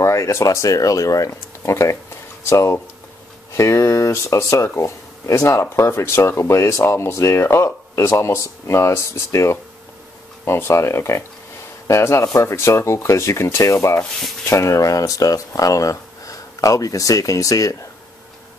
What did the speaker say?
Right? That's what I said earlier, right? Okay. So here's a circle. It's not a perfect circle, but it's almost there. Oh, it's almost, no, it's still one-sided. Okay. Now, it's not a perfect circle because you can tell by turning it around and stuff. I don't know. I hope you can see it. Can you see it?